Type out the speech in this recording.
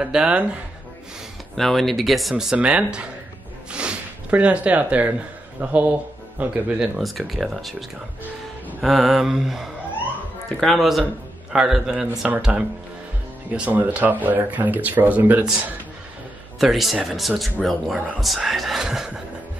Done. Now we need to get some cement. It's a pretty nice day out there, and the whole, oh good, we didn't lose Cookie. I thought she was gone. The ground wasn't harder than in the summertime. I guess only the top layer kind of gets frozen, but it's 37, so it's real warm outside.